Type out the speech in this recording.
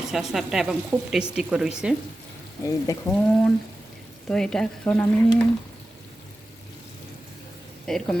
আচারটা এবং খুব টেস্টি করে হয়েছে। এই দেখুন, তো এটা এখন আমি এরকম।